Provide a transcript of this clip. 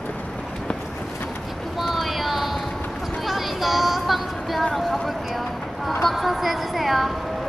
고마워요. 저희는 이제 본방 준비하러 가볼게요. 본방 사수 해주세요.